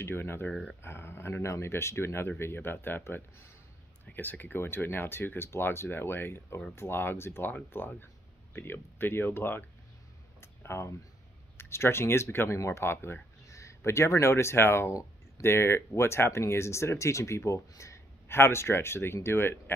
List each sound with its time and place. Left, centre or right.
0.0 s speech: left
0.5 s speech: centre
0.8 s speech: left
13.5 s speech: left